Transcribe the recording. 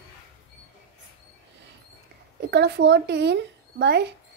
ఇక్కడ 14 బై.